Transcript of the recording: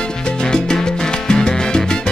(no speech)